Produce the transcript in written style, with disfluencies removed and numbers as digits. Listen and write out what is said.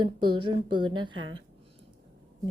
ลื่นปื๊ดลื่นปื๊ดนะคะ